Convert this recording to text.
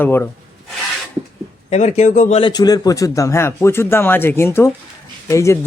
বড়। এবার কেউ কেউ বলে চুলের প্রচুর দাম। হ্যাঁ, প্রচুর দাম আছে, কিন্তু এই যে।